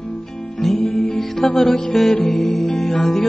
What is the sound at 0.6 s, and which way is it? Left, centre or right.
Music, centre.